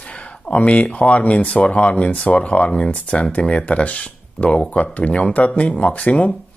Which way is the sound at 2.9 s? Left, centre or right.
Left.